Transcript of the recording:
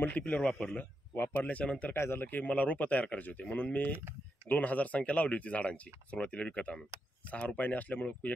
Multiplayer वापरलं. वापरल्याच्या नंतर काय झालं की मला रोपं तयार करायची होती, म्हणून मी 2000 संख्या लावली होती झाडांची सुरुवातीला विकत आणून. 6 रुपयाने असल्यामुळं.